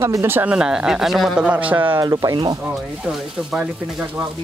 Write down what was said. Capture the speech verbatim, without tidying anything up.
Kami dun sa ano na, ano Dito sa- mo Tol Mark, sa lupain mo. Oh, ito, ito bali pinagagawa ko.